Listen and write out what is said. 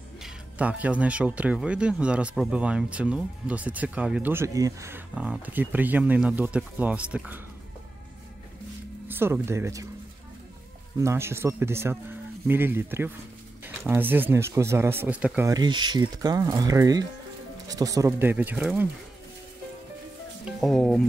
Так, я знайшов три види. Зараз пробиваємо ціну. Досить цікаві дуже і такий приємний на дотик пластик. 49 на 650 мл. Зі знижкою зараз ось така решітка, гриль 149 гривень. О,